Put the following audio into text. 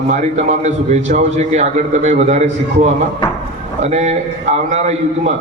મારી તમામને શુભેચ્છાઓ છે કે આગળ તમે વધારે શીખો આમાં અને આવનારા યુગમાં.